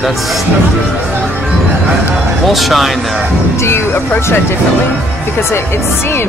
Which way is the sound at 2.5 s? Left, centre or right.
Centre.